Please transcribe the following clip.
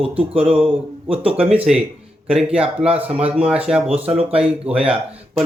कौतुक करो वो तो कमीच है, कारण की आपला समाजमा अशा बहुत सा लोक काही होया पण.